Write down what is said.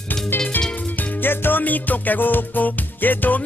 Gĩtũmi tũke gũkũ gĩtũmi.